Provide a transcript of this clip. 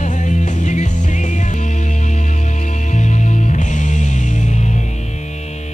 You can see.